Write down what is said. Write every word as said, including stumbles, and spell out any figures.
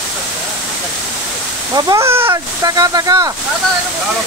বাবা টাকা টাকা।